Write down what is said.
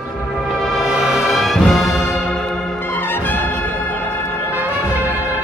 (no speech)